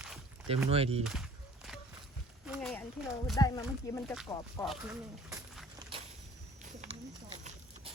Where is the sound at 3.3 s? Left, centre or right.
Centre.